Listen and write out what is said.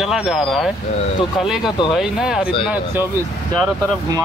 चला जा रहा है तो खलेगा तो है ही ना यार, इतना 24 चारों तरफ घुमा।